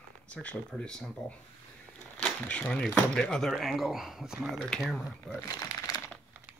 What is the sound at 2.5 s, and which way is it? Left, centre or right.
Speech, centre.